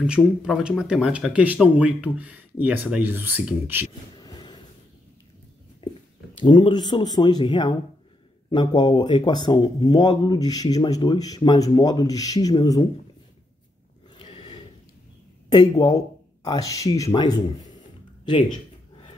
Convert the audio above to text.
21, prova de matemática, questão 8, e essa daí diz o seguinte. O número de soluções em real, na qual a equação módulo de x mais 2 mais módulo de x menos 1 é igual a x mais 1. Gente,